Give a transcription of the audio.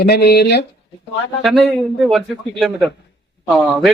Chennai area? Chennai வந்து 150 kilometre.